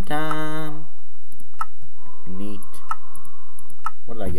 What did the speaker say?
Time. Neat. What did I get?